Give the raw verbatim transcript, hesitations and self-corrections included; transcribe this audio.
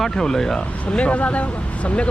का ठेवलं या? सम्यक. सम्यक.